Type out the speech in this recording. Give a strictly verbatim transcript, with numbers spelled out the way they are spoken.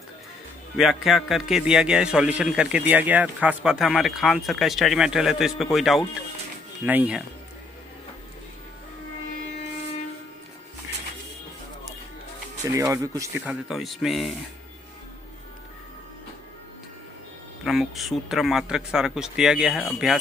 व्याख्या करके दिया गया है, सॉल्यूशन करके दिया गया है। और खास बात है हमारे खान सर का स्टडी मटेरियल है, तो इस पर कोई डाउट नहीं है। चलिए और भी कुछ दिखा देता हूँ। इसमें प्रमुख सूत्र, मात्रक सारा कुछ दिया गया है। अभ्यास।